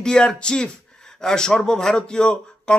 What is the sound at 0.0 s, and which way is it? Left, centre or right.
Speech, centre.